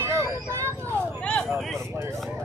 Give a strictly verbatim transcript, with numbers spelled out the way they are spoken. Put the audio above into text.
Uh, but a player.